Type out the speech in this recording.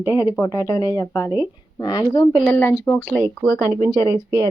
అది పొటాటోనే చెప్పాలి. మ్యాక్సిమం పిల్లల లంచ్ బాక్స్లో ఎక్కువ కనిపించే రెసిపీ.